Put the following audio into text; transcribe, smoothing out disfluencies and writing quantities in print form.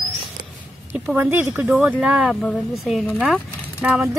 இப்போ வந்து இதுக்கு டோர்லாம் நம்ம வந்து செய்யணும்னா நான் வந்து